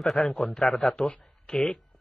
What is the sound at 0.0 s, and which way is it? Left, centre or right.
A man's voice, centre.